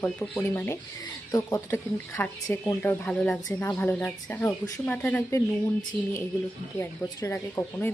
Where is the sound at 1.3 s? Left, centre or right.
Left.